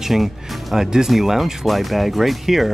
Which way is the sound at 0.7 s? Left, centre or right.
Centre.